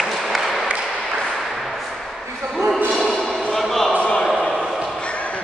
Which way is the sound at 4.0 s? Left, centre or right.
Left.